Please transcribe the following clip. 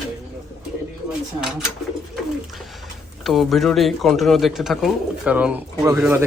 তো ভিডিওটি কন্টিনিউ দেখতে থাকুন, কারণ পুরো ভিডিও না।